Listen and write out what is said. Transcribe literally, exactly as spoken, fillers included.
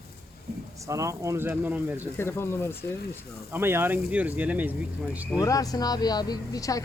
Sana on üzerinden on vereceğim. Telefon numarası verir misin abi? Ama yarın gidiyoruz, gelemeyiz büyük ihtimal işte. Uğrarsın abi ya, bir, bir çay.